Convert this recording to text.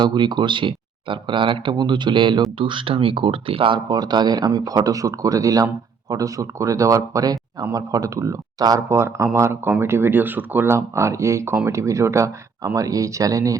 ঘোরাঘুরি করছে। তারপরে আর একটা বন্ধু চলে এলো দুষ্টামি করতে। তারপর তাদের আমি ফটোশ্যুট করে দিলাম। ফটোশ্যুট করে দেওয়ার পরে আমার ফটো তুললো। তারপর আমার comedy video shoot করলাম। আর এই কমেডি ভিডিওটা আমার এই চ্যানেলে।